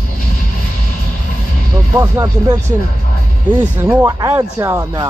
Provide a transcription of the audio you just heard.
So plus, not to mention, he's more agile now.